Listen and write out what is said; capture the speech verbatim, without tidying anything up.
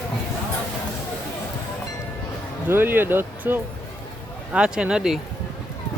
જોઈ લ્યો દોસ્તો, આ છે નદી.